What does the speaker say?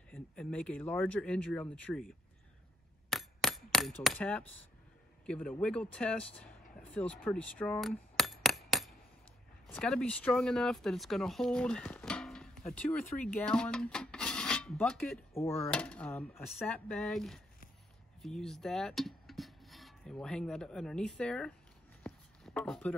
and make a larger injury on the tree. Gentle taps, give it a wiggle test. That feels pretty strong. It's got to be strong enough that it's going to hold a 2 or 3 gallon bucket or a sap bag. If you use that, and we'll hang that underneath there. We'll put